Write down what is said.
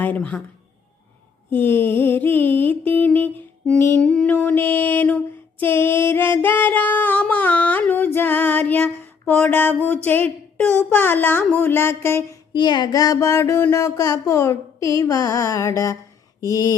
నమః. ఏ రీతిని నిన్ను నేను చేరదరామానుజార్య, పొడవు చెట్టు ఫలములకై ఎగబడునొక పొట్టివాడ. ఏ.